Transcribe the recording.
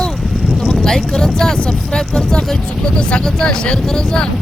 तर मग लाईक करत जा, सबस्क्राईब करत जा, काही चुकलं तर सांगत जा, शेअर करत जा.